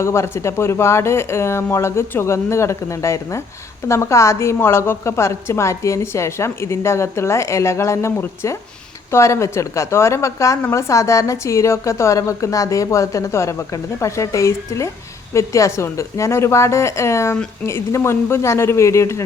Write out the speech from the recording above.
പറിച്ചിട്ട് അപ്പോൾ ഒരുപാട് മുളക് ചുവന്ന് കിടക്കുന്നുണ്ടായിരുന്നു. അപ്പോൾ നമുക്ക് ആദ്യം ഈ മുളകൊക്കെ പറിച്ച് മാറ്റിയതിന് ശേഷം ഇതിന്റെ അകത്തുള്ള ഇലകൾ തന്നെ മുറിച്ച് തോരൻ വെച്ചെടുക്കുക. തോരൻ വെക്കാൻ നമ്മൾ സാധാരണ ചീരയൊക്കെ തോരൻ വെക്കുന്ന അതേപോലെ തന്നെ തോരൻ വെക്കേണ്ടത്, പക്ഷേ ടേസ്റ്റിൽ വ്യത്യാസമുണ്ട്. ഞാൻ ഒരുപാട് ഇതിന് മുൻപ് ഞാനൊരു വീഡിയോ ഇട്ടിട്ടുണ്ട്.